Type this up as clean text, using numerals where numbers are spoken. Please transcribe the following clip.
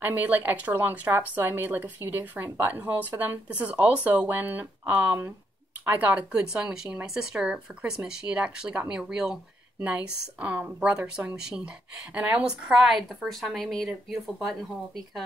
I made like extra long straps, so I made like a few different buttonholes for them. This is also when I got a good sewing machine. My sister, for Christmas, she had actually got me a real nice Brother sewing machine. And I almost cried the first time I made a beautiful buttonhole because